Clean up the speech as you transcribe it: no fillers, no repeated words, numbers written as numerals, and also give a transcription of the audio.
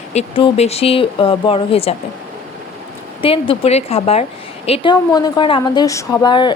একটু বেশি বড় হয়ে যাবে। দেন দুপুরের খাবার, এটাও মনে করেন আমাদের সবার।